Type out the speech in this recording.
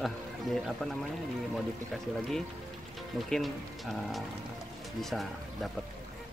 Di apa namanya, dimodifikasi lagi mungkin bisa dapat.